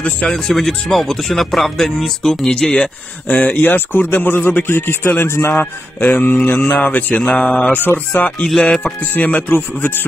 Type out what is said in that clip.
Do ściany, to się będzie trzymało, bo to się naprawdę nic tu nie dzieje. I aż kurde, może zrobię jakiś challenge na, wiecie, na shortsa, ile faktycznie metrów wytrzyma.